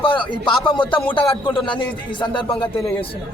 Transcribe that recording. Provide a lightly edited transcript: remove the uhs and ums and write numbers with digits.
ఈ పాప మొత్తం మూట కట్టుకుంటున్నాను ఈ సందర్భంగా తెలియజేస్తున్నాను.